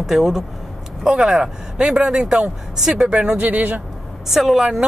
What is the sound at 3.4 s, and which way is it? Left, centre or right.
Speech, right.